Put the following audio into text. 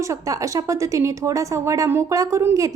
शकता अशा पद्धतीने थोडासा वडा मोकळा करून घेतला.